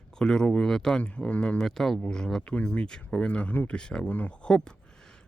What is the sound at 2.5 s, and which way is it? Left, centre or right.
Speech, left.